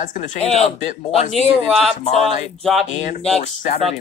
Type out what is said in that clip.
That's going to change a bit more as we get into tomorrow night and for Saturday.